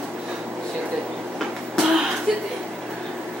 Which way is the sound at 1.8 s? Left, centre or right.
Centre.